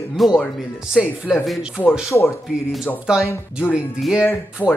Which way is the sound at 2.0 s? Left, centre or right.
Left.